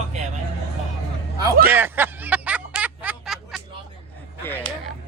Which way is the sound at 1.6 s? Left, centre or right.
Centre.